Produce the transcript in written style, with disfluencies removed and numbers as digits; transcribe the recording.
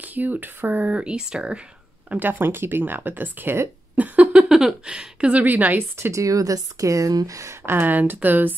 Cute for Easter. I'm definitely keeping that with this kit because it'd be nice to do the skin and those.